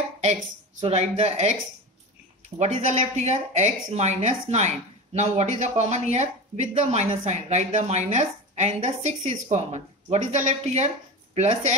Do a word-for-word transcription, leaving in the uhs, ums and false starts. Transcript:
X. So write the x. What is the left here? X minus nine. Now what is the common here? With the minus sign, write the minus and the six is common. What is the left here? Plus x.